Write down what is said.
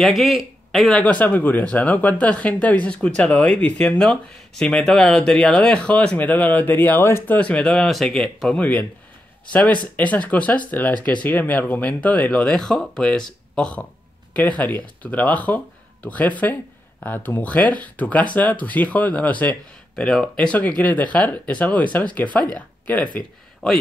Y aquí hay una cosa muy curiosa, ¿no? ¿Cuánta gente habéis escuchado hoy diciendo si me toca la lotería lo dejo, si me toca la lotería hago esto, si me toca no sé qué? Pues muy bien. ¿Sabes esas cosas de las que sigue mi argumento de lo dejo? Pues ojo, ¿qué dejarías? ¿Tu trabajo? ¿Tu jefe? ¿A tu mujer? ¿Tu casa? ¿Tus hijos? No lo sé. Pero eso que quieres dejar es algo que sabes que falla. Quiero decir, oye,